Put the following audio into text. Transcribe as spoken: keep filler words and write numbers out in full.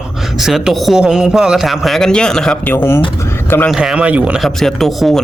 เสือตัวครูของหลวงพ่อก็ถามหากันเยอะนะครับ เดี๋ยวผมกำลังหามาอยู่นะครับ เสือตัวครู